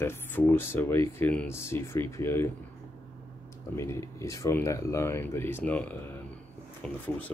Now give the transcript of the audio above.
The Force Awakens C-3PO. I mean, he's from that line, but he's not from the Force.